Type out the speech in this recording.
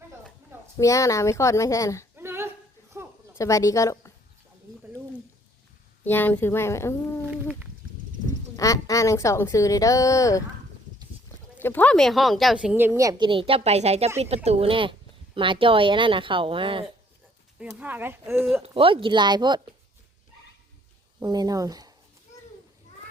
เมียนะไม่คลอดไม่ใช่นะ สบายดีก็ลูก สบายดีปะลุง ยังถือไม้ไหม อ่านหนังสองซื้อเลยเด้อ จะพ่อแม่ห้องเจ้าสิงเงียบๆกินนี่เจ้าไปใส่เจ้าปิดประตูแน่หมาจอยอันนั้นน่ะเข้ามา ยังห้ากันเออ โอ้ยกินหลายโพด มึงแน่นอน